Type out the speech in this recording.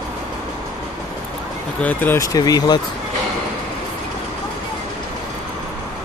Takhle je teda ještě výhled.